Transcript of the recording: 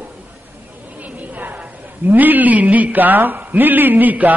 နိလိနိကာ နိလိနိကာ။